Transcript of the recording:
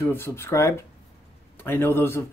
Who have subscribed. I know those of